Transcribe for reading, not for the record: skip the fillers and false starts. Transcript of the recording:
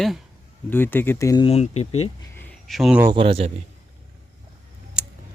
2 থেকে 3 মণ পেঁপে সংগ্রহ করা যাবে।